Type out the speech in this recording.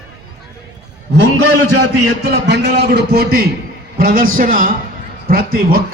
ఒంగోలు జాతి ఎద్దుల బండలాగుడు పోటీ ప్రదర్శన ప్రతి ఒక్క.